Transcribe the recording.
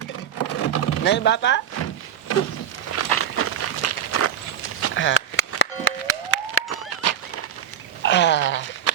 નહીં બાપા. હા. હા.